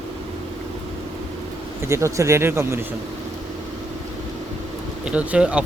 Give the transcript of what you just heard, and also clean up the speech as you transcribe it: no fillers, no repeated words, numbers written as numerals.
যেটা হচ্ছে রেডের কম্বিনেশন, এটা হচ্ছে।